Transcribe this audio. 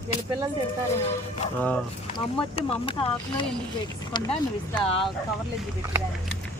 వీళ్ళ పిల్లలు తిడతారు. మా అమ్మ వస్తే మా అమ్మకి ఆకులో ఎందుకు పెట్టుకుండా నువ్వు ఇస్తా కవర్లు ఎందుకు పెట్టుదాన్ని.